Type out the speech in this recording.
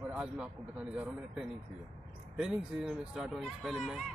और आज मैं आपको बताने जा रहा हूँ मेरा training season. Training season में स्टार्ट होने से पहले मैं